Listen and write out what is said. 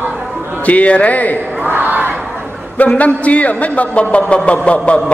ជាទេវាមិនដឹងជាមិនបើ។